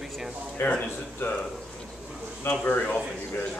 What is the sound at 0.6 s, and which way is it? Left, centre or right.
Speech, left.